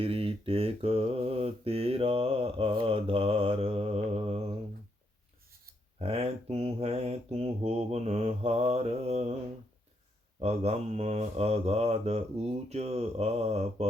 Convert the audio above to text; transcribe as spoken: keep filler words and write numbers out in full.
ਤੇਰੀ ਟੇਕ ਤੇਰਾ ਆਧਾਰ। ਹੈ ਤੂੰ ਹੈ ਤੂੰ ਹੋਵਨ ਹਾਰ। ਅਗੰਮ ਅਗਾਧ ਊਚ।